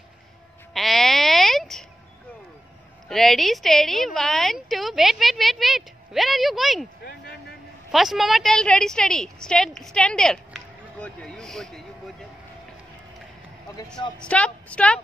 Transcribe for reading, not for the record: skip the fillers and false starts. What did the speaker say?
And ready, steady, 1, 2. Wait, wait, wait, wait. Where are you going? First mama tell ready, steady. Stand there. You go there, you go there, you go there. Okay, stop. Stop, stop.